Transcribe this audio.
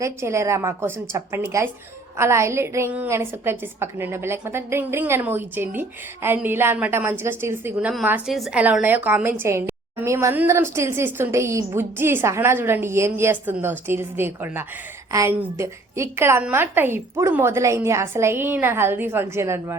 చేయలేరా మా కోసం చెప్పండి గైస్. అలా వెళ్ళి రింగ్ అని సబ్స్క్రైబ్ చేసి పక్కన ఉన్న బెల్ ఐకాన్ మాత్రం రింగ్ రింగ్ అని మోగించండి. అండ్ ఇలా అనమాట మంచిగా స్టిల్స్ దిగున్నాం. మా స్టిల్స్ ఎలా ఉన్నాయో కామెంట్ చేయండి. మేమందరం స్టిల్స్ ఇస్తుంటే ఈ బుజ్జి సహనా చూడండి ఏం చేస్తుందో స్టిల్స్ తీయకుండా. అండ్ ఇక్కడ అన్నమాట ఇప్పుడు మొదలైంది అసలైన హల్దీ ఫంక్షన్ అనమాట.